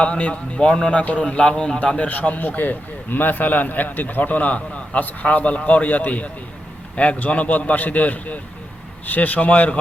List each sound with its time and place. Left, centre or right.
0.0 s a man's voice: left
1.2 s a man's voice: centre
1.8 s a man's voice: left